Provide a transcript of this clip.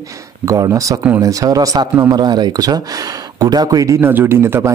गर्न सक्नुहुनेछ। र 7 नम्बरमा रहेको छ घुँडाको हड्डी नजोडिने। तपाईँ।